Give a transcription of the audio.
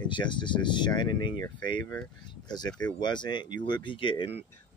And justice is shining in your favor, because if it wasn't, you would be getting